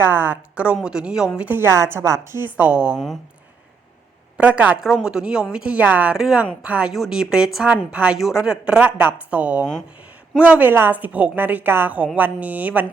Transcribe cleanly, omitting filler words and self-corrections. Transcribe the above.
กาศกรมอุตุนิยมวิทยาฉบับที่ 2 ประกาศกรมอุตุนิยมวิทยาเรื่องพายุดีเปรสชันพายุระดับ 2 เมื่อเวลา 16 นาฬิกาของวันนี้วัน